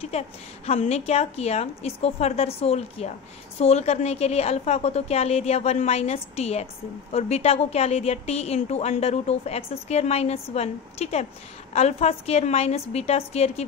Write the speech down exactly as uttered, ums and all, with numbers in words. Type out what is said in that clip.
ठीक है। हमने क्या किया, इसको फर्दर सोल्व किया। सोल्व करने के लिए अल्फा को तो क्या ले दिया one minus T x, और बीटा को क्या ले दिया t into under root of x square minus one, ठीक है। Alpha square minus beta square की।